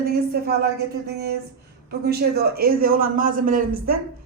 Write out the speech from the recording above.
Geldiniz, sefalar getirdiniz. Bugün şeyde evde olan malzemelerimizden.